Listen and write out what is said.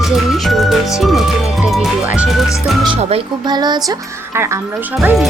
জানিয়ে শুরু করছি নতুন একটা ভিডিও। আশা করছি তোমরা সবাই খুব ভালো আছো আর আমরাও সবাই।